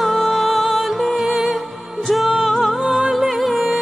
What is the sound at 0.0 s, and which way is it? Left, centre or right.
Music, centre.